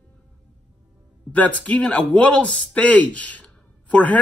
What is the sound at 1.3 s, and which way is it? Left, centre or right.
A man's voice, left.